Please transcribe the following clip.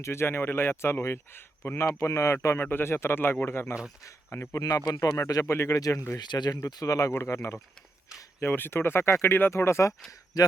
25 जानेवारीला यात चालू होईल. पुन्हा आपण टोमॅटोच्या क्षेत्रात लागवड करणार आहोत आणि पुन्हा आपण टोमॅटोच्या पलीकडे झेंडू आहे, त्या झेंडूतसुद्धा लागवड करणार आहोत. यावर्षी थोडासा काकडीला थोडासा जास्त.